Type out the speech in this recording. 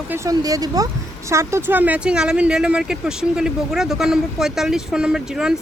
Location দিয়ে দিব। সার্থ ছোঁয়া ম্যাচিং, আলামিন রেলওয়ে মার্কেট, পশ্চিমগলি, বগুড়া, দোকান নম্বর 45, ফোন নম্বর 01।